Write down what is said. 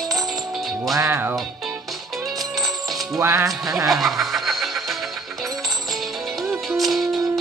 Wow. Wow.